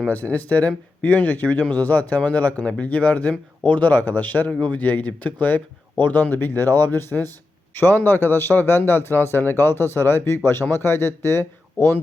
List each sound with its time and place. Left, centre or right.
0.1 s a man's voice: left